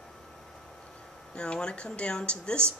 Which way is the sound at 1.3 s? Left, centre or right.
Centre.